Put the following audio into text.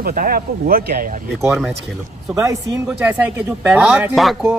बताया आपको हुआ क्या है यार? एक और मैच खेलो। So guys scene कुछ ऐसा है कि जो पहला मैच रखो।